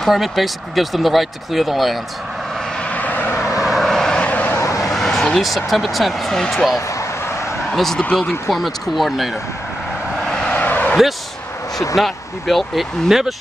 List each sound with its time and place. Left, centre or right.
0.0 s speech: centre
2.8 s vehicle: left
3.4 s vehicle: centre
4.3 s vehicle: left
4.6 s vehicle: left
4.8 s speech: centre
7.0 s vehicle: left
7.7 s speech: centre
10.2 s vehicle: centre
10.5 s vehicle: left
12.0 s speech: centre